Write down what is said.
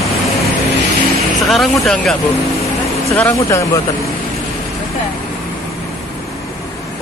Sekarang udah enggak, Bu? Sekarang udah mboten. Udah.